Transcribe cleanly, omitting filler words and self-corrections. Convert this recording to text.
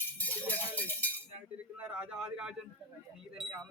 ഇതിനകത്തിരിക്കുന്ന രാജാതിരാജൻ നീ തന്നെയാണ്.